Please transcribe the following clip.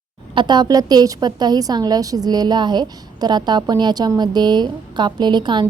आता आपला तेजपत्ताही चांगला शिजलेला आहे. तर आता आपण याच्यामध्ये कापलेले कांदे.